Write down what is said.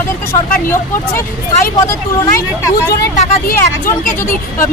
তাদেরকে সরকার নিয়োগ করছে, স্থায়ী পদের তুলনায় দুজনের টাকা দিয়ে একজনকে যদি।